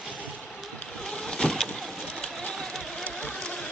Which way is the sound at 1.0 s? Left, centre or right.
Centre.